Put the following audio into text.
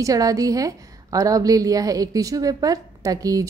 चढ़ा दी है और अब ले लिया है एक टिश्यू पेपर, ताकि।